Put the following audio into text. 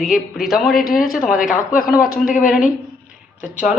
এদিকে প্রীতমও রেডি হয়েছে, তোমাদের কাকু এখনও বাথরুম থেকে বেরোনি। তো চলো।